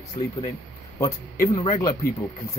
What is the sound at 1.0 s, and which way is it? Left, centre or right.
Speech, centre.